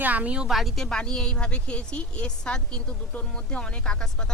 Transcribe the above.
আমিও বাড়িতে বানিয়ে এইভাবে খেয়েছি, এর স্বাদ কিন্তু দুটোর মধ্যে অনেক আকাশ পাতাল।